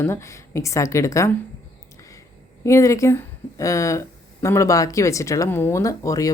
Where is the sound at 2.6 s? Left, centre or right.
Left.